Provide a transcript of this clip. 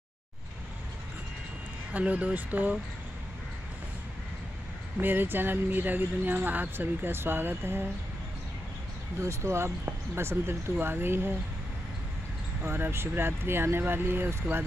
Hello दोस्तों, मेरे channel Meera की दुनिया में आप सभी का स्वागत है। दोस्तों, अब बसंत ऋतु आ गई है और अब शिवरात्रि आने वाली है, उसके बाद।